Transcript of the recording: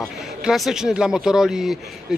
Klasyczny dla Motorola.